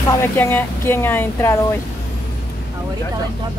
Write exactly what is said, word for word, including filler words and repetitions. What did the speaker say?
¿Sabe quién, es, quién ha entrado hoy? Ahorita va entrando.